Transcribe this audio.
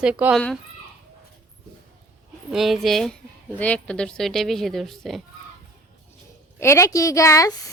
কম, এই যে যে একটা ধরছে ওইটাই বেশি ধরছে। এটা কি গাছ?